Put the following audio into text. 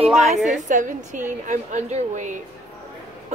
Mass is 17. I'm underweight.